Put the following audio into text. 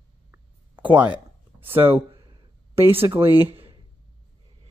Quiet. So basically,